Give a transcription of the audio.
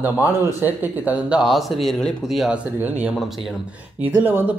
அந்த மாணவர்கள் சேர்க்கைக்கு தகுந்த ஆசிரியர்களை, புதிய ஆசிரியர்களை நியமனம் செய்யணும். இதில் வந்து.